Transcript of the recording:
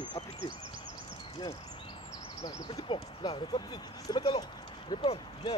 Appliqué. Bien. Là, le petit pont. Là, reprends vite. C'est mes talons. Reprendre. Bien.